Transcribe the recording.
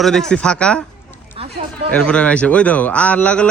পরে দেখছি ফাঁকা, এরপরে আমি এসে ওই দেখো আর লাগল।